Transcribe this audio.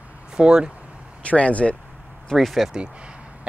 Ford Transit 350.